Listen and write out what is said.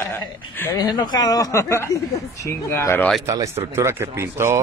Está bien enojado. Chinga. Pero ahí está la estructura que pintó.